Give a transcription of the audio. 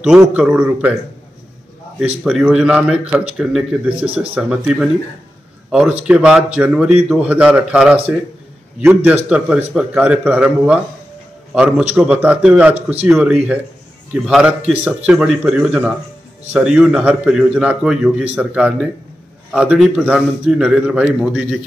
2 करोड़ रुपए इस परियोजना में खर्च करने के उद्देश्य से सहमति बनी और उसके बाद जनवरी 2018 से युद्ध स्तर पर इस पर कार्य प्रारंभ हुआ। और मुझको बताते हुए आज खुशी हो रही है कि भारत की सबसे बड़ी परियोजना सरयू नहर परियोजना को योगी सरकार ने आदरणीय प्रधानमंत्री नरेंद्र भाई मोदी जी की।